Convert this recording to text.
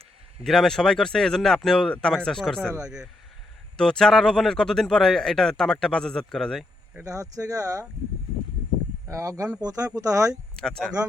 গ্রামে সবাই করছে, এজন্য আপনিও তামাক চাষ করছেন। লাগে। তো চারা রোপণের কতদিন পরে এটা তামাকটা বাজারজাত করা যায়? এটা হচ্ছে গা অঘ্রাণ প্রথমে পোতা হয়। আচ্ছা। অঘ্রাণ।